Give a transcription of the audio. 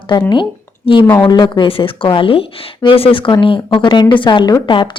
మొత్తాన్ని ఈ మౌల్డ్లోకి వేసేసుకోవాలి. వేసేసుకొని ఒక 2 సార్లు ట్యాప్.